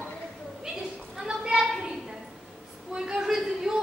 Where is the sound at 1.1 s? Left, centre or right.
Centre.